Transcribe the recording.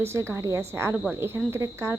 গাড়ি আছে। আর বল, এখানকার কার?